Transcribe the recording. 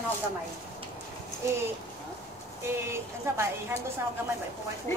Na gamay. Unsa ba, ihandos na ako gamay ba, ipuway.